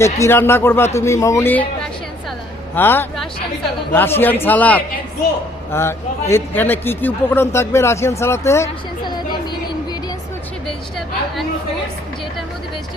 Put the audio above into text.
কি রান্না করবা তুমি মামুনি? Russian salad. হ্যাঁ, Russian salad. Russian salad. এখানে কি কি উপকরণ থাকবে রাশিয়ান সালাতে? রাশিয়ান সালাদের মেইন ইনগ্রেডিয়েন্টস হচ্ছে vegetable and fruits, যেটার মধ্যে।